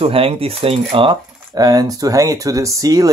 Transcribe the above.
To hang this thing up and to hang it to the ceiling.